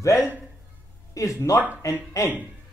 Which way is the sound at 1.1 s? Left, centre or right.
Left.